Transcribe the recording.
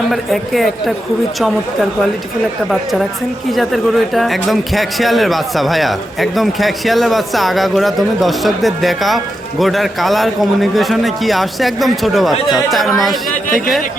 Number একে একটা খুবই চমৎকার কোয়ালিটিফুল একটা বাচ্চা রাখছেন, কি জাতের গরু এটা? একদম খ্যাকশিয়ালের বাচ্চা ভাইয়া, একদম খ্যাকশিয়ালের বাচ্চা। আগাগোড়া তুমি দর্শকদের দেখা, গোটার কালার কমিউনিকেশনে কি আসছে, একদম ছোট বাচ্চা, 4 মাস থেকে।